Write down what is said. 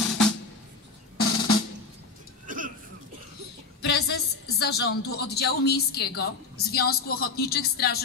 Prezes Zarządu Oddziału Miejskiego Związku Ochotniczych Straży